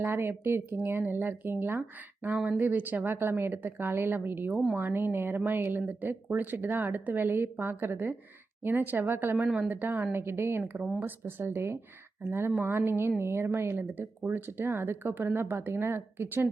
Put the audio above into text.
எல்லோரும் எப்படி இருக்கீங்க? நல்லா இருக்கீங்களா? நான் வந்து இது செவ்வாய்க்கிழமை எடுத்த காலையில் வீடியோ. மார்னிங் நேரமாக எழுந்துட்டு குளிச்சுட்டு தான் அடுத்த வேலையை பார்க்குறது. ஏன்னா செவ்வாய்க்கிழமைன்னு வந்துட்டால் அன்றைக்கி டே எனக்கு ரொம்ப ஸ்பெஷல் டே. அதனால் மார்னிங்கே நேரமாக எழுந்துட்டு குளிச்சுட்டு அதுக்கப்புறம் தான் பார்த்தீங்கன்னா கிச்சன்.